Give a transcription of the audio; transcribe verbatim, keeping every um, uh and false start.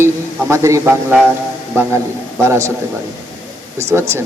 আমাদের এই বাংলার বাঙালি, বারাসতে বাড়ি, বুঝতে পারছেন?